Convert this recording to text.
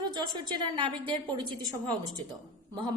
যশোর জেলার নাবিকদের পরিচিতি সভা অনুষ্ঠিত।